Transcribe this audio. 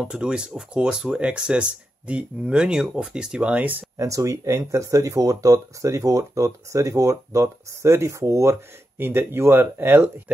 To do is, of course, to access the menu of this device, and so we enter 34.34.34.34 in the URL.